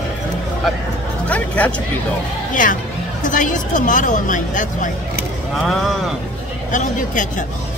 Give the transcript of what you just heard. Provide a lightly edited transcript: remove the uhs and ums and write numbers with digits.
It's kind of ketchupy though. Yeah, because I use Clamato in mine, that's why. Ah. I don't do ketchup.